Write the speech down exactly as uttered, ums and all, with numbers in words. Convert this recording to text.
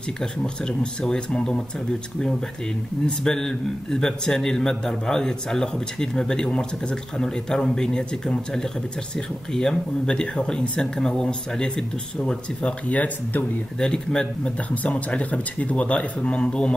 في مختلف مستويات منظومة التربية والتكوين والبحث العلمي. بالنسبة للباب الثاني المادة أربعة يتعلق بتحديد المبادئ ومرتكزات القانون الإطار، ومن بينها تلك المتعلقة بترسيخ القيم ومبادئ حقوق الإنسان كما هو منصوص عليه في الدستور والاتفاقيات الدولية. كذلك مادة خمسة متعلقة بتحديد وظائف المنظومة.